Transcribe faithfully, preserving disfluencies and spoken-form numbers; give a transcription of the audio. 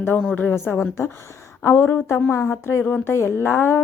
ಬಂದಾವೆ ನೋಡ್ರಿ ಹೊಸವಂತ. ಅವರು ತಮ್ಮ ಹತ್ತಿರ ಇರುವಂಥ ಎಲ್ಲ.